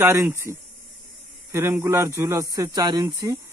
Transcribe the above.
4 ইঞ্চি, ফ্রেমগুলার ঝুল হচ্ছে 4 ইঞ্চি।